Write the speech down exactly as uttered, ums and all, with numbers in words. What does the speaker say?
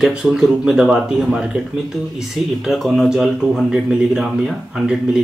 Capsule के रूप में दवा आती है मार्केट में, तो इसे इट्राकोनाजोल दो सौ मिलीग्राम या सौ मिलीग्राम।